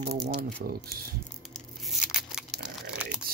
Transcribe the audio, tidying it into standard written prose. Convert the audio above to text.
One, folks. Alright.